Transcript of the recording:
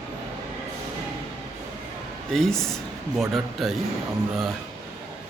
এই বর্ডারটাই আমরা।